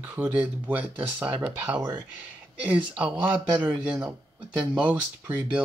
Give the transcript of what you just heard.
Included with the CyberPower is a lot better than most pre-built.